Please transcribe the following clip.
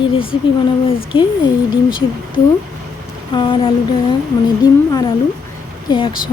Recipe বানাবো আজকে, এই ডিম সিদ্ধ আর আলুটা, মানে ডিম আর আলু একসঙ্গে।